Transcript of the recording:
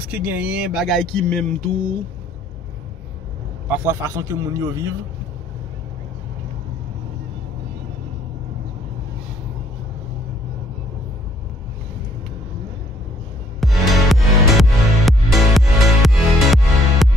Ki genyen, bagay ki menm tou. Pafwa fason ke moun yo viv.